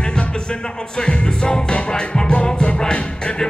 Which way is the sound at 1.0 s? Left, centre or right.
Left.